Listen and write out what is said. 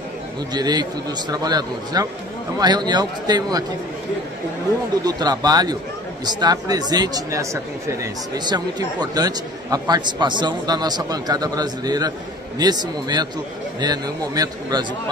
No direito dos trabalhadores. É uma reunião que tem aqui, o mundo do trabalho está presente nessa conferência. Isso é muito importante, a participação da nossa bancada brasileira nesse momento, né, no momento que o Brasil